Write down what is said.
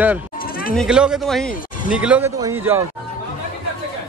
निकलोगे तो वहीं, निकलोगे तो वहीं जाओ।